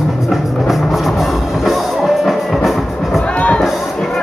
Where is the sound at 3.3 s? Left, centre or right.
Left.